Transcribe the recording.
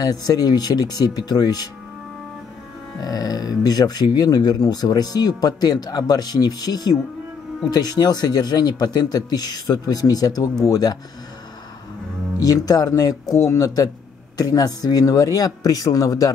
Царевич Алексей Петрович, бежавший в Вену, вернулся в Россию. Патент о барщине в Чехии уточнял содержание патента 1680 года. Янтарная комната 13 января прислана в дар.